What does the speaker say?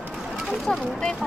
3,500원.